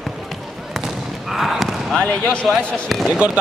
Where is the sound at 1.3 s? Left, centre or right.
Centre.